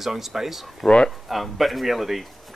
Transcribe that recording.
Own space. Right. But in reality,